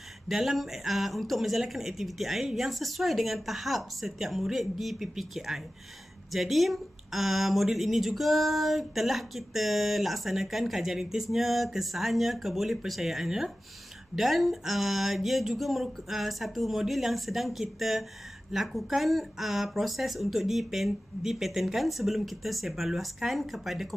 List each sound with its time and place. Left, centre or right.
0.3 s speech: centre